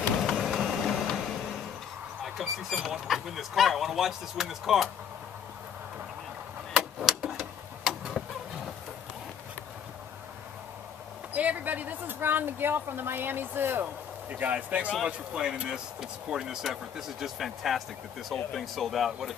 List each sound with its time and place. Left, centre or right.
0.2 s vehicle: centre
2.2 s speech: centre
6.7 s a sound: centre
11.3 s speech: right
14.3 s speech: right; by 19.3 s centre